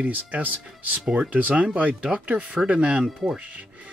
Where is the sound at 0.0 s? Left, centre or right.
Right.